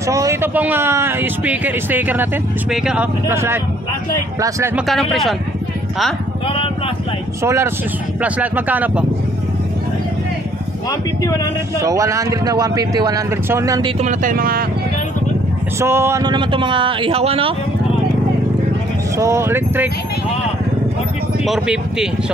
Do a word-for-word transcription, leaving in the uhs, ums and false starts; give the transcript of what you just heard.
So ito pong uh, speaker, sticker natin. Speaker, oh, flashlight. Flashlight. Flashlight, magkano ang presyo? Ha? Solar flashlight. Solar s- flashlight, magkano po? one fifty, one hundred lang. So one hundred na, one fifty, one hundred. So nandito muna tayo mga. So ano naman to mga ihawan, no? So electric. Ah, four fifty. four fifty. So